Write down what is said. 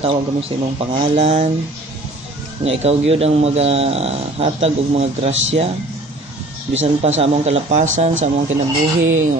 Tawag kami sa imong pangalan nga ikaw gyud ang magahatag og mga grasya bisan pa sa among kalapasan, sa among kinabuhi.